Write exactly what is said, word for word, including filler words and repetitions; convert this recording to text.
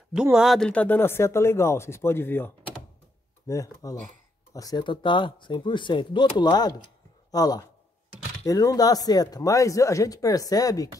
De um lado ele tá dando a seta legal, vocês podem ver, ó. Né? Olha lá. A seta tá cem por cento. Do outro lado, olha lá. Ele não dá a seta, mas a gente percebe que